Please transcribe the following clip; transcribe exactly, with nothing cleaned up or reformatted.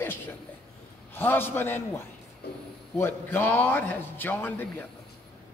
Especially husband and wife, what God has joined together.